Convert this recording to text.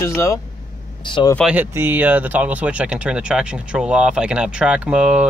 Though. So if I hit the toggle switch, I can turn the traction control off. I can have track mode.